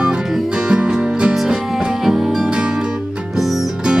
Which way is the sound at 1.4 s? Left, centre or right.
Centre.